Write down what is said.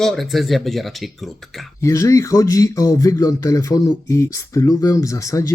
Recenzja będzie raczej krótka. Jeżeli chodzi o wygląd telefonu i stylówę, w zasadzie